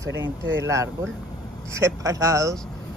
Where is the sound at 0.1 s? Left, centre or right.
Right.